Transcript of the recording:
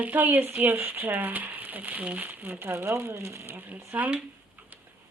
To jest jeszcze taki metalowy, nie wiem sam.